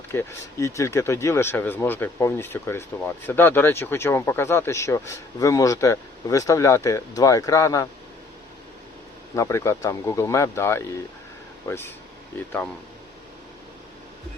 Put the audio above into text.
І тільки тоді лише ви зможете повністю користуватися. Да, до речі, хочу вам показати, що ви можете виставляти два екрана, наприклад, там Google Map, да, і ось і там.